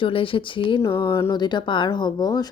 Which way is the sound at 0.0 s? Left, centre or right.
Left.